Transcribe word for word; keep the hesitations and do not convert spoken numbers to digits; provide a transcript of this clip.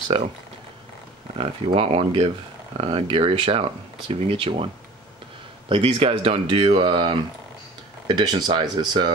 So uh, if you want one, give uh, Gary a shout. See if we can get you one. Like, these guys don't do um, edition sizes, so.